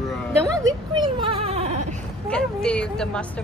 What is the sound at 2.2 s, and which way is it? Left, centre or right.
A woman's voice, centre.